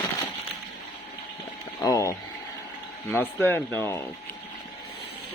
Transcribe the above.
O, następny. O.